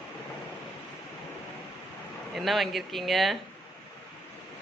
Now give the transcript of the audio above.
என்ன வாங்கியிருக்கீங்க?